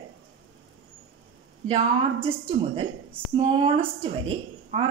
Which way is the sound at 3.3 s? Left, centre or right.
Centre.